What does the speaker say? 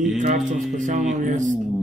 I kartą specjalną jest.